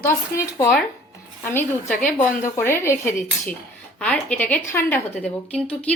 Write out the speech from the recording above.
10 minute পর আমি দুধটাকে বন্ধ করে রেখে দিচ্ছি আর এটাকে ঠান্ডা হতে দেবো। কিন্তু কি